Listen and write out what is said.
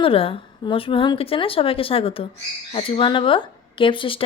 বন্ধুরা, মৌসুমি হোম কিচেনে সবাইকে স্বাগত। আজকে বানাবো কেএফসি।